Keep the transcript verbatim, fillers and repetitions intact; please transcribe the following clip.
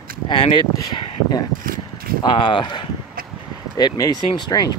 And it, uh, it may seem strange.